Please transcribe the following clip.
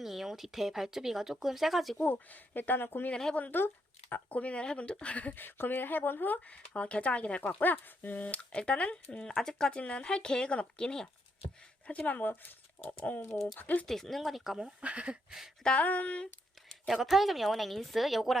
이에요. 뒤태 발주비가 조금 세가지고 일단은 고민을 해본 후 결정하게 될 것 같고요. 일단은 아직까지는 할 계획은 없긴 해요. 하지만 뭐 바뀔 수도 있는 거니까 뭐. 그 다음 이거 편의점 여운행 인스 요거랑.